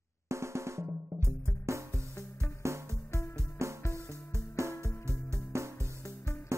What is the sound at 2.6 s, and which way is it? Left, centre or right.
Music, right.